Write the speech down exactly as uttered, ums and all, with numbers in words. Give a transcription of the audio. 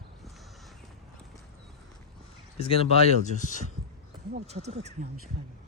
Biz gene bağ alacağız. Ama bu çatı katı yanmış galiba.